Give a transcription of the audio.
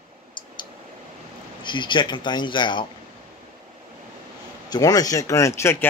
She's checking things out. So I want to sit there and check